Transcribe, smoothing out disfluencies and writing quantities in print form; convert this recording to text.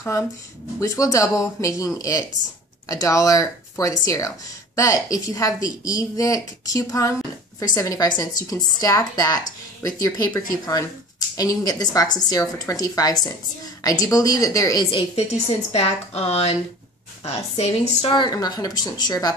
Which will double, making it $1 for the cereal. But if you have the EVIC coupon for 75 cents, you can stack that with your paper coupon, and you can get this box of cereal for 25 cents. I do believe that there is a 50 cents back on Savings Start. I'm not 100% sure about